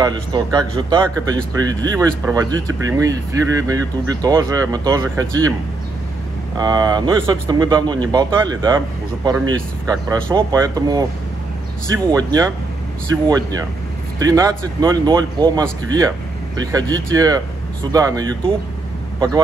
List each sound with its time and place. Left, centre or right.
0.0 s speech: centre
6.5 s speech: centre
14.2 s speech: centre
16.7 s speech: centre